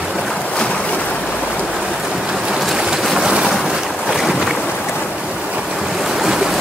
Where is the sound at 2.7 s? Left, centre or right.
Centre.